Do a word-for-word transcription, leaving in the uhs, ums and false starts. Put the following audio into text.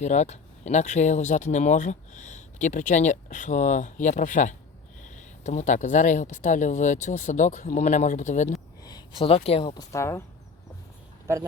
Рак. Інакше я його взяти не можу. По тій причині, що я правша. Тому так, зараз я його поставлю в цю садок, бо мене може бути видно. В садок я його поставив. Тепер.